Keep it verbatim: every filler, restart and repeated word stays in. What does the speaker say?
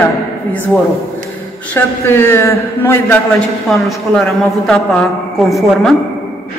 Izvorul. Și atât, noi, dacă la începutul anului școlar am avut apa conformă,